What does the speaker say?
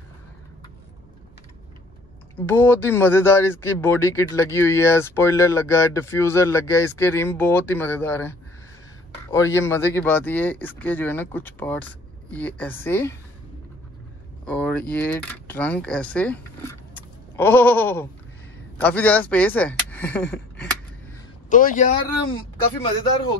बहुत ही मज़ेदार इसकी बॉडी किट लगी हुई है, स्पॉइलर लगा है, डिफ्यूज़र लगा है, इसके रिम बहुत ही मज़ेदार हैं। और ये मज़े की बात ये इसके जो है ना कुछ पार्ट्स ये ऐसे और ये ट्रंक ऐसे, ओह काफ़ी ज़्यादा स्पेस है। तो यार काफ़ी मज़ेदार हो।